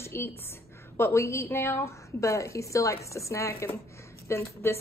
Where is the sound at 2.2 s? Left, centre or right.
Left.